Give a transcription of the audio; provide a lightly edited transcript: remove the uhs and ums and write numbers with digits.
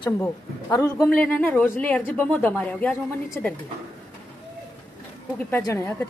चंबो। और उस गमले ने ना रोज ले, और जिब मोदा मारे हो गया, आज वो मैं नीचे धर दिया। वो की पैजन है।